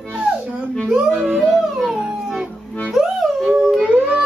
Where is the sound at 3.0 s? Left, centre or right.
Centre.